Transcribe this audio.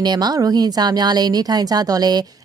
နယ်မှာ ရိုဟင်ဂျာများလည်း နေထိုင်ကြသော်လည်း